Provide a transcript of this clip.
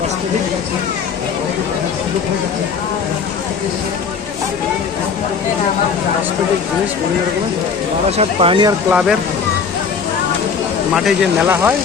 Cosmetic জিনিস বিভিন্ন রকমের। বারাসাত পায়োনিয়ার ক্লাবের মাঠে যে মেলা হয়।